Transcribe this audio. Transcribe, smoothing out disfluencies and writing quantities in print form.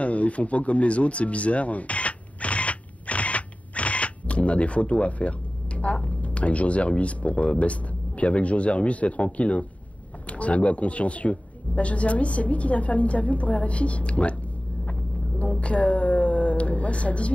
Ils font pas comme les autres, c'est bizarre. On a des photos à faire. Ah. Avec José Ruiz pour Best. Puis avec José Ruiz, c'est tranquille, hein. C'est un gars consciencieux. Bah, José Ruiz, c'est lui qui vient faire l'interview pour RFI. Ouais. Donc, ouais, c'est à 18.